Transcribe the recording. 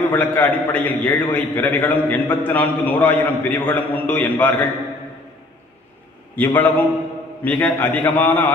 விளக்க அடிப்படையில் 7 வகை பிறவிகளும் 84 100,000 பிரிவுகளும் உண்டு என்பார்கள். இவ்வளவும் மிக அதிகமான.